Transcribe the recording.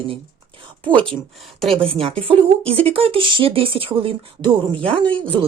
Потім треба зняти фольгу і запікайте ще 10 хвилин до рум'яної.